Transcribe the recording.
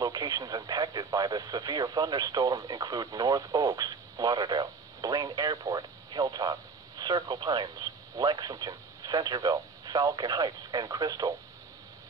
Locations impacted by the severe thunderstorm include North Oaks, Lauderdale, Blaine Airport, Hilltop, Circle Pines, Lexington, Centerville, Falcon Heights, and Crystal.